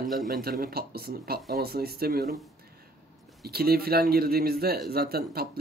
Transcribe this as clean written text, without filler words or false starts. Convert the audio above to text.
Mentalimin patlamasını istemiyorum. İkili falan girdiğimizde zaten.